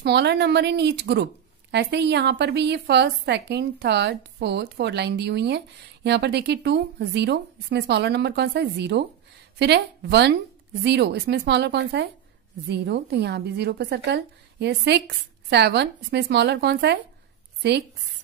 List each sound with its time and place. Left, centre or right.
0.0 s a woman's voice: right